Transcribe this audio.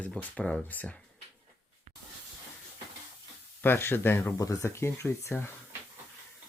Бо справимося. Перший день роботи закінчується.